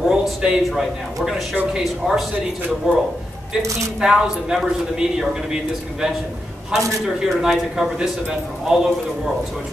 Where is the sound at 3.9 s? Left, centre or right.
Centre.